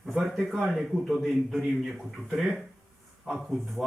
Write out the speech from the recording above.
Вертикальний кут 1 дорівнює куту 3, а кут 2